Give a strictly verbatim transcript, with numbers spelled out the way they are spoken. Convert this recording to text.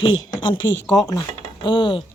พี่อันพี่เกาะนะเออ.